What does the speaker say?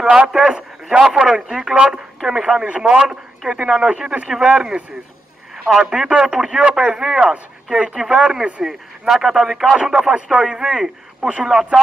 Πλάτες διάφορων κύκλων και μηχανισμών και την ανοχή της κυβέρνησης. Αντί το Υπουργείο Παιδείας και η κυβέρνηση να καταδικάσουν τα φασιστοειδή που σουλατσάρουν.